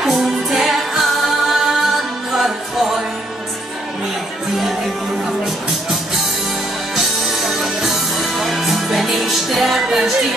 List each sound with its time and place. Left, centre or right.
0.0 s music: centre
7.0 s music: centre